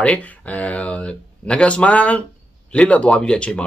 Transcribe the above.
တယ်။အဲနဂက်စမန်လစ်လက်သွားပြီးတဲ့အချိန်မှာ